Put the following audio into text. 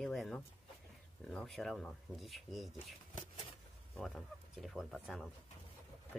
Но все равно, дичь есть дичь. Вот он, телефон под самым.